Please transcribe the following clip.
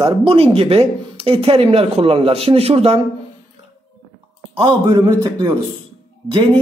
Bunun gibi terimler kullanırlar. Şimdi şuradan ağ bölümünü tıklıyoruz.